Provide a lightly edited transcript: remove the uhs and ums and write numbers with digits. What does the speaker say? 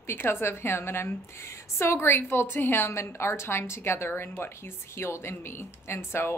because of him, and I'm so grateful to him and our time together and what he's healed in me. And so